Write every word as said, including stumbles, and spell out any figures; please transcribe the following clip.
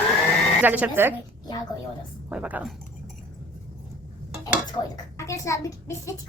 Güzelce çırptık. Yağ koyuyoruz. Koy bakalım. Evet, koyduk. Arkadaşlar, bir, bir süt.